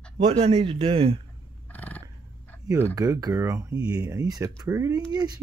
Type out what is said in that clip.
What do I need to do? You're a good girl. Yeah, you so pretty. Yes,